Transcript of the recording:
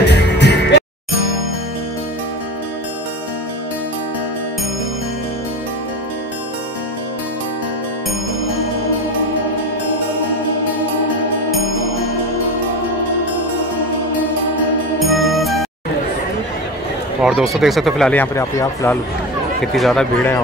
और दोस्तों देख सकते हो फिलहाल यहाँ पर आप फिलहाल कितनी ज़्यादा भीड़ है।